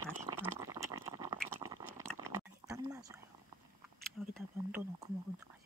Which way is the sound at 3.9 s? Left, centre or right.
Centre.